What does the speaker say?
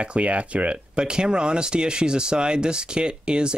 Accurate. But camera honesty issues aside, this kit is